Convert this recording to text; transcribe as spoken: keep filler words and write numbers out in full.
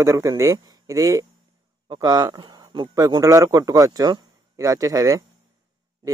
దొరుకుతుంది. ఇది ఒక ముప్పై గుంటల వరకు కొట్టుకోవచ్చు. ఇది వచ్చేసి అదే.